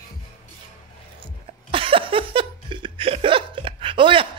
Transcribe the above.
Oh, yeah.